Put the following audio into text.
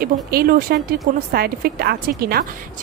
এবং এই লোশনটির কোনো সাইড এফেক্ট আছে কিনা।